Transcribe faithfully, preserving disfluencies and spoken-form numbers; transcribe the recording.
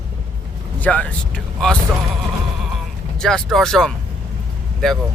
Just awesome, just awesome. দেখো।